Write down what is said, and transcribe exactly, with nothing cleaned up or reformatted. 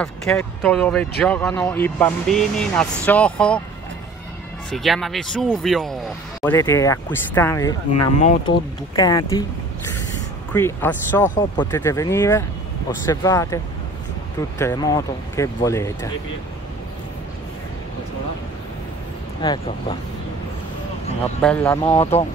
Parchetto dove giocano i bambini a Soho, si chiama Vesuvio. Volete acquistare una moto Ducati? Qui a Soho potete venire, osservate tutte le moto che volete. Ecco qua, una bella moto.